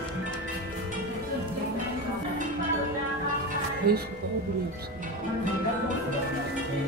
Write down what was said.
배수가 물이 없어요.